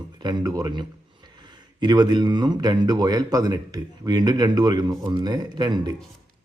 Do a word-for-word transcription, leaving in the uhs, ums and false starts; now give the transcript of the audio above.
രണ്ട് കുറഞ്ഞു. ഇരുപതിൽ നിന്നും രണ്ട് പോയാൽ പതിനെട്ട്. വീണ്ടും രണ്ട് കുറയ്ക്കുന്നു, ഒന്ന് രണ്ട്.